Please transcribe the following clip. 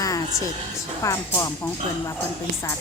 เช็คความพร้อมของเพิ่นว่าเพิ่นเป็นสัตว์